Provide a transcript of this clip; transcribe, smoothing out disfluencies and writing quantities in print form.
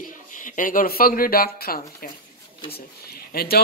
And go to Fungroo.com. Yeah, and don't.